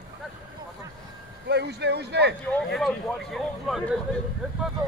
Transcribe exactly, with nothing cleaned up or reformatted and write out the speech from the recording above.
Play, who's there, who's there? Watch your offload, watch your offload.